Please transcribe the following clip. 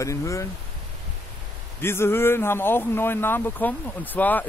Bei den Höhlen. Diese Höhlen haben auch einen neuen Namen bekommen, und zwar